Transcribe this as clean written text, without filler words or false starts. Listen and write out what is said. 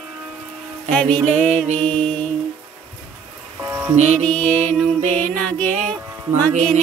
ඇවිලේවි. නෙරියේ නුඹේ නගේ මගේ.